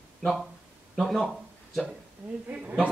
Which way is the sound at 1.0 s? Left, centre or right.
Centre.